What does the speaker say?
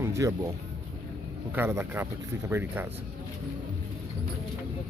Um dia bom. O cara da capa que fica perto de casa.